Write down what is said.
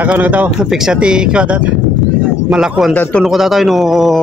Ako na daw, piksa ti kiwadat. Malakuan danto no ko datoy no.